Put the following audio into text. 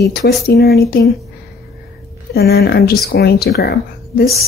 Twisting or anything. And then I'm just going to grab this.